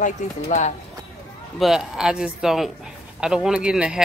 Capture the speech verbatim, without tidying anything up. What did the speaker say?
Like these a lot, but I just don't, I don't want to get in the habit.